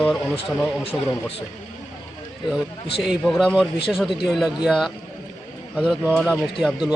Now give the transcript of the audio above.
অনুষ্ঠানে অংশগ্রহণ করছে। এই প্রোগ্রামের বিশেষ অতিথি হইলা গিয়া হজরত মৌলানা মুফতি আব্দুল।